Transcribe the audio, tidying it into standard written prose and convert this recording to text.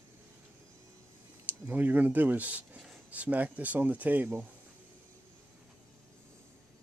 And all you're going to do is smack this on the table.